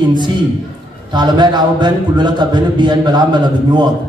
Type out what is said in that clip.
C, talimat abï bɛ̈n ku luel ka ben biɛn bɛ la mɛl abï nyuɔɔth.